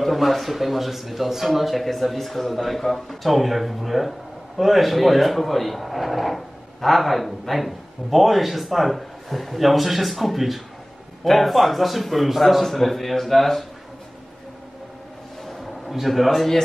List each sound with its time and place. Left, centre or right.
0.0 s speech: centre
12.6 s a man's voice: centre
15.6 s a sound: centre